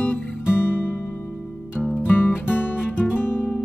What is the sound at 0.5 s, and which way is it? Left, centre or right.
Music, left.